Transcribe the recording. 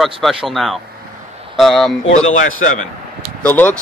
Truck special now? Or the last 7? The looks.